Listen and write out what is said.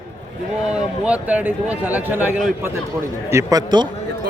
ಇವು 32 ಇದ್ವು, ಸೆಲೆಕ್ಷನ್ ಆಗಿರೋ 20 ಎತ್ಕೊಂಡಿದ್ದೀವಿ. 20.